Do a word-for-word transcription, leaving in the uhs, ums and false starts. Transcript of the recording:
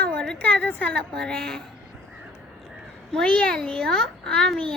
ஒரு கதை சொல்ல போகிறேன். முயலையும் ஆமையும்.